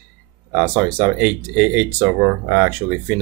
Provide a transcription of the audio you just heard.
Sorry, 7, 8, 8, 8 server actually.